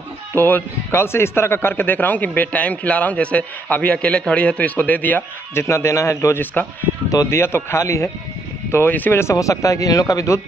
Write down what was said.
तो कल से इस तरह का करके देख रहा हूँ कि बेटाइम खिला रहा हूँ, जैसे अभी अकेले खड़ी है तो इसको दे दिया जितना देना है डोज इसका, तो दिया तो खा ली है। तो इसी वजह से हो सकता है कि इन लोग का भी दूध।